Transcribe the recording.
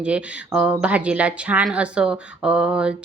म्हणजे भाजीला छान असं.